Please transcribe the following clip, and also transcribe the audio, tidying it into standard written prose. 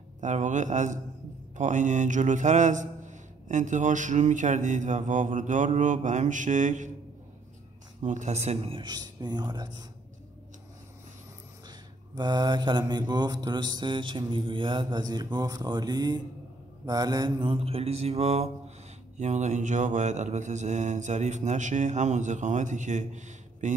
در واقع از پایین جلوتر از انتها شروع می‌کردید و واو و دال رو به همین شکل متصل می‌نوشتید به این حالت. و کلمه گفت درسته، چه می‌گوید، وزیر گفت عالی. بله نون خیلی زیبا. یه مقدار اینجا باید البته ظریف نشه، همون ضخامتی که. به این.